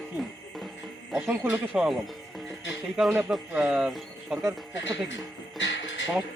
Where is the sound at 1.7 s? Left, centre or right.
Centre.